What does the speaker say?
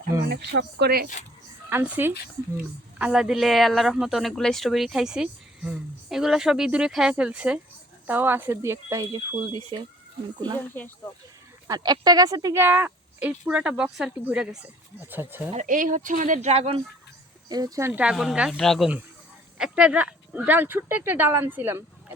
আমি অনেক শখ করে আনছি। আল্লাহ দিলে, আল্লাহ রহমতে অনেকগুলো স্ট্রবেরি খাইছি। এগুলো সব ইঁদুরে খাইয়া ফেলছে, তাও আছে দুই একটা, এই যে ফুল দিছে অনেকগুলা। আর একটা গাছের থেকে এই পুরাটা বক্স আর কি ভরে গেছে। আচ্ছা আচ্ছা। আর এই হচ্ছে আমাদের ড্রাগন, এই হচ্ছে ড্রাগন গাছ। ড্রাগন। একটা ডাল, ছোট্ট একটা ডাল আনছিলাম।